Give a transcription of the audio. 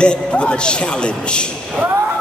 Met with a challenge.